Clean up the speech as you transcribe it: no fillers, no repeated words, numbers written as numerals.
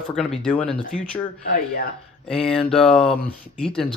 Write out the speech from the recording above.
We're going to be doing in the future. Oh, yeah. And Ethan's